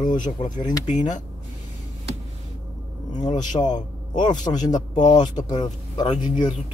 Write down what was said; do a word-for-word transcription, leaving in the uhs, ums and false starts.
Con la Fiorentina, non lo so, o lo stanno facendo apposta per raggiungere tutti.